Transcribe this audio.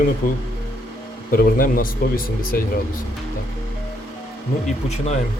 Перевернемо на 180 градусів. Так. Ну і починаємо.